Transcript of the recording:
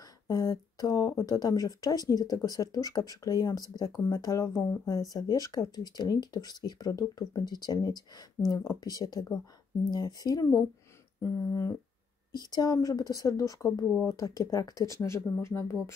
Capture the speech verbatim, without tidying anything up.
To dodam, że wcześniej do tego serduszka przykleiłam sobie taką metalową zawieszkę. Oczywiście linki do wszystkich produktów będziecie mieć w opisie tego filmu. I chciałam, żeby to serduszko było takie praktyczne, żeby można było